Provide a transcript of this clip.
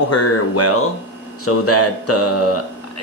Her well so that